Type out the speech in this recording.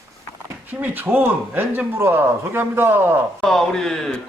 힘이 좋은 엔진 불화 소개합니다. 우리.